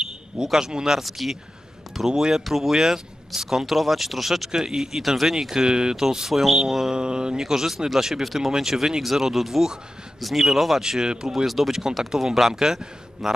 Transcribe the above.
Łukasz Młynarski próbuje skontrować troszeczkę i ten wynik, tą swoją niekorzystny dla siebie w tym momencie wynik 0-2 zniwelować, próbuje zdobyć kontaktową bramkę. Na